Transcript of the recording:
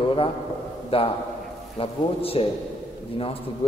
Allora dalla voce di nostri due